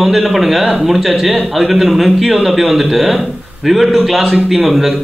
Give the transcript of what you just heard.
வந்து என்ன பண்ணுங்க, முடிச்சாச்சு. அதுக்கடுத்து என்ன பண்ணுங்க, கீழே வந்து அப்படியே வந்துட்டு revert to classic theme அப்படின்ற.